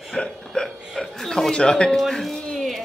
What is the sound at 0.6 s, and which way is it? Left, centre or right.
Chuckle, centre.